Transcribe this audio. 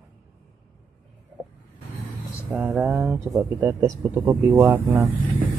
Sekarang coba kita tes fotokopi warna.